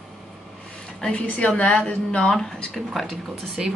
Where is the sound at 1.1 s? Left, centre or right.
Left.